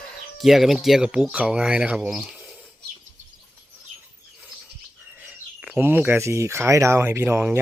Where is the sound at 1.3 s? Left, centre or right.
Right.